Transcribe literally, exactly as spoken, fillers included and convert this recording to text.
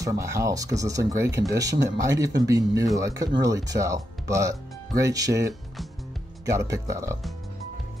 For my house because it's in great condition. It might even be new. I couldn't really tell, but great shape. Gotta pick that up.